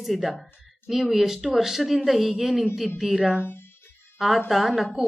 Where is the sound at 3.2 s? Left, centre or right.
Centre.